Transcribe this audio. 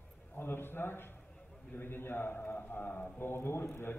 En obstacle, il avait gagné à Bordeaux, le prix.